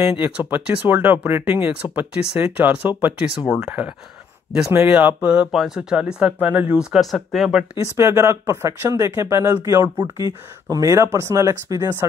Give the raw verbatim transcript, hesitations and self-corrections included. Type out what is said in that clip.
Range एक सौ पच्चीस वोल्ट है, ऑपरेटिंग एक सौ पच्चीस से चार सौ पच्चीस वोल्ट है, जिसमें कि आप पाँच सौ चालीस तक पैनल यूज़ कर सकते हैं। बट इस पे अगर आप परफेक्शन देखें पैनल की आउटपुट की, तो मेरा पर्सनल एक्सपीरियंस।